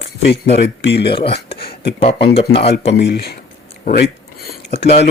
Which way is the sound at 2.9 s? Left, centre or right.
Left.